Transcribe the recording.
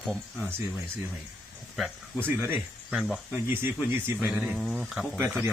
ผม เออ ซื้อไว้ ซื้อไว้ 68 กูซื้อแล้วเด้ แม่นบ่ เออ 20 คูณ 20 ไปแล้วเด้ อ๋อ ครับผม 68 ตัวเดียว